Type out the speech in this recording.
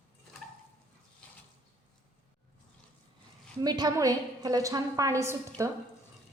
मिठामुळे ह्याला छान पाणी सुटतं.